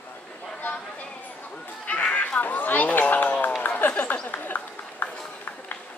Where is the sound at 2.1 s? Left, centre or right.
Left.